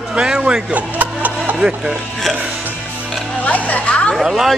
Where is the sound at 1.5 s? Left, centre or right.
Centre.